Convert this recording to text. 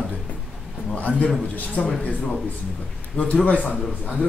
안 돼? 안 되는 거죠. 13을 배수로 갖고 있으니까. 이거 들어가 있어, 안 들어가 있어? 안 들어가.